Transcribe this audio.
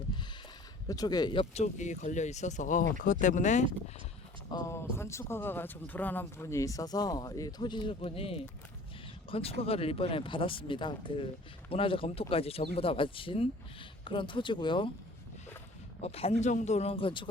이쪽에 옆쪽이 걸려 있어서 그것 때문에 건축허가가 좀 불안한 부분이 있어서 이 토지주분이 건축허가를 이번에 받았습니다. 그 문화재 검토까지 전부 다 마친 그런 토지고요. 반 정도는 건축.